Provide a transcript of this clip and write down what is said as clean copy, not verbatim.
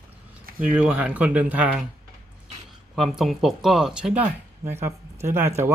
รีวิวอาหารคนเดินทาง ความตรงปกก็ใช้ได้นะครับ ใช้ได้แต่ว่า